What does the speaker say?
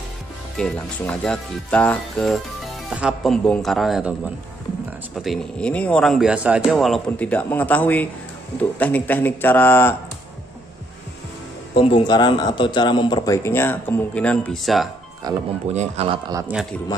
Oke, langsung aja kita ke tahap pembongkarannya teman-teman. Nah, seperti ini. Ini orang biasa aja walaupun tidak mengetahui untuk teknik-teknik cara pembongkaran atau cara memperbaikinya, kemungkinan bisa kalau mempunyai alat-alatnya di rumah.